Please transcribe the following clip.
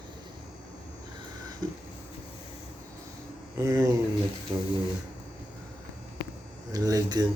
Ay, naku mga alagang.